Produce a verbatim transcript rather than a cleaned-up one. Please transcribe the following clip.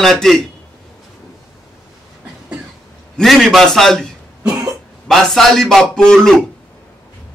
Te nini basali? Basali bapolo.